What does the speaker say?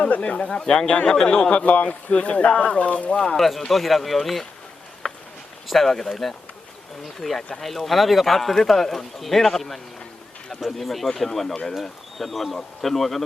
ยังครับเป็นลูกทดลองคือจะ ทดลองว่าすると開くようにしたいわけだよね。 นี่คืออยากจะให้โลก 花火がパッと出た ที่มันระเบิด ตอนนี้มันก็ชนวนออกเลยนะชนวนออกชนวนก็